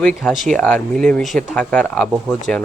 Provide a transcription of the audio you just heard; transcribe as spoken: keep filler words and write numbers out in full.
হাসি আর মিলেমিশে থাকার আবহ যেন।